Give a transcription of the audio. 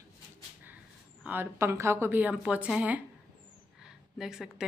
और पंखा को भी हम पोंछे हैं, देख सकते हैं।